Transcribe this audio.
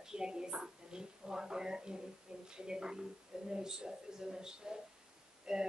Kiegészíteni, hogy én itt, mint egyedüli női sörfőzőmester,